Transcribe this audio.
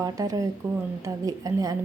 Water ఎక్కువ ఉంటుంది అని.